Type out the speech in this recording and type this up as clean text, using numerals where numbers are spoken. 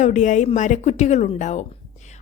അവിടെയായി മരക്കുറ്റികളുണ്ടാവും.